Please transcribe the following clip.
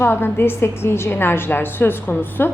Destekleyici enerjiler söz konusu.